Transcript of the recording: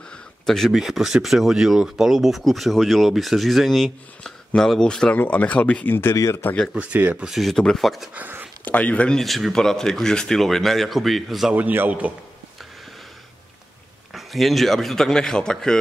takže bych prostě přehodil palubovku, přehodilo bych se řízení na levou stranu a nechal bych interiér tak, jak prostě je. Prostě, že to bude fakt a i vevnitř vypadat jakože stylově, ne jakoby závodní auto. Jenže, abych to tak nechal, tak